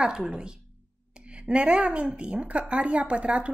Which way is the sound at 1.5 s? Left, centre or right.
Right.